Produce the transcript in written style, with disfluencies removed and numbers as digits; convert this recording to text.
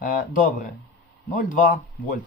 Добре. 0,2 вольта.